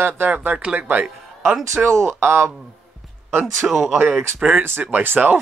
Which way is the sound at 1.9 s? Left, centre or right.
Right.